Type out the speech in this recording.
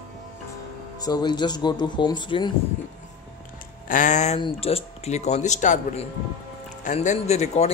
So we'll just go to home screen and just click on the start button, and then the recording.